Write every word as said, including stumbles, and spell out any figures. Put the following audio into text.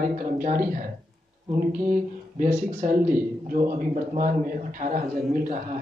कर्मचारी है उनकी बेसिक सैलरी जो अभी वर्तमान में अठारह हज़ार मिल रहा।